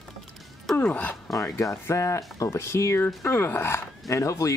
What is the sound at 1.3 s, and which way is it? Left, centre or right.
Speech, left.